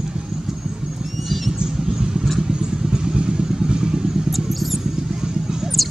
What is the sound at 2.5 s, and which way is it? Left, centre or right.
Vehicle, right.